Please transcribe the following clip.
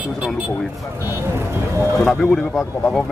Wetin dɔn du fɔ wi. So na beg wi de beg Papa gɔvmɛnt.